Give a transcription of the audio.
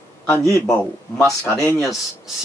Aníbal Mascarenhas.